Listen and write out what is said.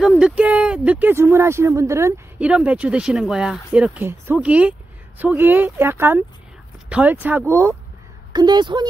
지금 늦게 주문하시는 분들은 이런 배추 드시는 거야. 이렇게 속이 약간 덜 차고, 근데 손이.